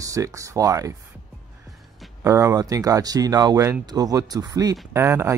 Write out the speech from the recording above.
6-5. I think Archie now went over to flip, and I